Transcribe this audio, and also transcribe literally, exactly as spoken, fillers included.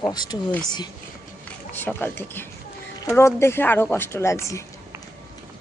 কষ্ট হয়েছে সকাল থেকে, রোদ দেখে আরও কষ্ট লাগছে।